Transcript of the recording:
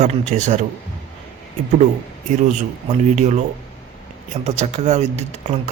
చేశారు. ఇప్పుడు ఈరోజు మన వీడియోలో ఎంత చక్కగా విద్యుత్ అలంకరణ.